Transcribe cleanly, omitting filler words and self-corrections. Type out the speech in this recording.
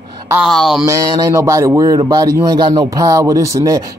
Oh, man, ain't nobody worried about it. You ain't got no power, this and that.